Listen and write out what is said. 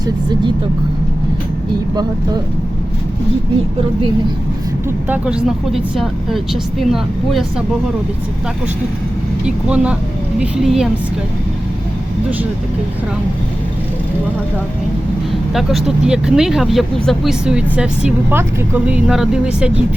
За діток і багатодітні родини. Тут також знаходиться частина пояса Богородиці. Також тут ікона Віфліємська. Дуже такий храм благодатний. Також тут є книга, в яку записуються всі випадки, коли народилися дітки.